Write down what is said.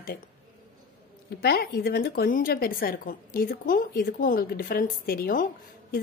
இப்போ இது வந்து கொஞ்சம் பெருசாக இருக்கும். இதுக்கும் இதுக்கும் உங்களுக்கு டிஃப்ரென்ஸ் தெரியும். இது.